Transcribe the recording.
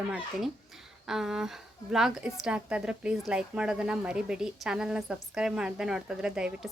ಮಾಡ್ತೀನಿ. ವ್ಲಾಗ್ ಇಷ್ಟ ಆಗ್ತಾಯಿದ್ರೆ please like ಮಾಡೋದನ್ನು ಮರಿಬೇಡಿ. ಚಾನಲ್ನ ಸಬ್ಸ್ಕ್ರೈಬ್ ಮಾಡದೆ ನೋಡ್ತಾಯಿದ್ರೆ ದಯವಿಟ್ಟು.